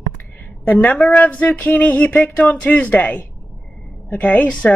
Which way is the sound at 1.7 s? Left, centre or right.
Centre.